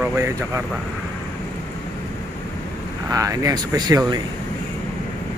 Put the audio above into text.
Surabaya Jakarta. Nah, ini yang spesial nih.